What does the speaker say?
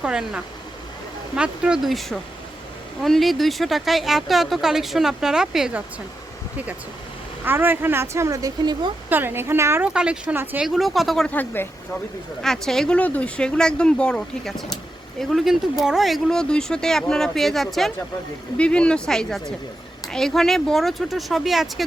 করেন না, মাত্র 200, অনলি 200 টাকায় এত এত কালেকশন আপনারা পেয়ে যাচ্ছেন। ঠিক আছে, আরও এখানে আছে, আমরা দেখে নিব। চলেন, এখানে আরও কালেকশন আছে। এগুলো কত করে থাকবে? সবই 200 টাকা। আচ্ছা, এগুলো 200, এগুলো একদম বড়। ঠিক আছে, এগুলো কিন্তু বড়, এগুলো 200-তে আপনারা পেয়ে যাচ্ছেন। বিভিন্ন সাইজ আছে এখানে, বড় ছোট সবই আজকে।